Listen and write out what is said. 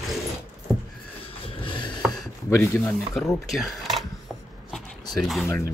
В оригинальной коробке с оригинальными.